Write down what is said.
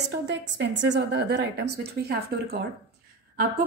List of the expenses or the other items which we have to record. आपको।